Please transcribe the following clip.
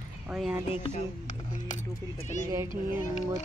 और यहाँ देखिए बैठी हैं।